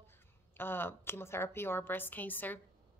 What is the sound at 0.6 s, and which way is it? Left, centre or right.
A woman's voice, left.